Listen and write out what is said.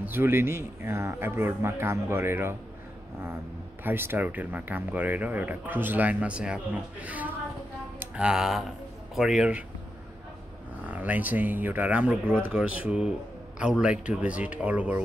जसले नि एब्रोडमा काम गरेर, फाइभ स्टार होटेलमा काम गरेर, एउटा क्रुज लाइनमा चाहिँ आफ्नो करियरलाई चाहिँ एउटा राम्रो ग्रोथ गर्छु। I would like to visit all over.